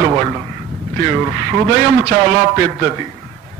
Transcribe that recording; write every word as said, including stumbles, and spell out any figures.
వాళ్ళు. హృదయం చాలా పెద్దది.